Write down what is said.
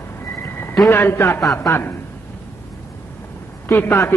Dengan catatan kita.